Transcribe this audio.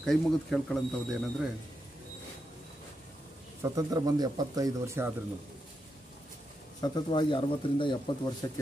ಕೈ ಮುಗಿದು ಕೇಳ್ಕೊಳ್ಳೋಂಥದ್ದು ಏನಂದರೆ, ಸ್ವತಂತ್ರ ಬಂದು 75 ವರ್ಷ ಆದ್ರೂ ಸತತವಾಗಿ 60ರಿಂದ 70 ವರ್ಷಕ್ಕೆ.